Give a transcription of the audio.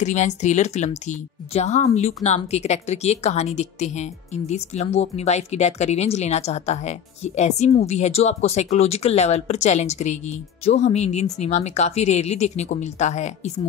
Revenge thriller film थी, जहां हम ल्यूक नाम के कैरेक्टर की एक कहानी देखते हैं। In this film वो अपनी वाइफ की डेथ का रिवेंज लेना चाहता है। ये ऐसी मूवी है जो आपको साइकोलॉजिकल लेवल पर चैलेंज करेगी, जो हमें इंडियन सिनेमा में काफी रेयरली देखने को मिलता है। इस